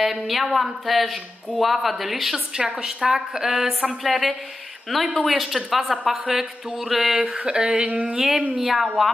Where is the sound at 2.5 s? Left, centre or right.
Right; by 7.1 s centre.